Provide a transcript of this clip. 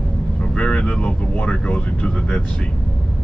So very little of the water goes into the Dead Sea.